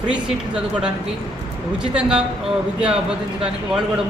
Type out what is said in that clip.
Free సీట్లు చదువుకోవడానికి, ఉచితంగా విద్య బోధించడానికి వాళ్ళు కూడా.